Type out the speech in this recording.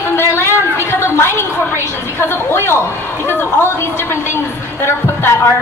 From their lands because of mining corporations, because of oil, because of all of these different things that are